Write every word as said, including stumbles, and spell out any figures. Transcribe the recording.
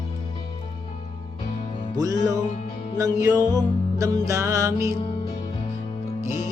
Ang bulong ng iyong damdamin.